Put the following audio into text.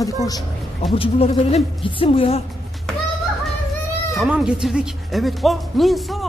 Hadi koş. Abur cuburları verelim. Gitsin bu ya. Baba hazırım. Tamam getirdik. Evet. O Nisa.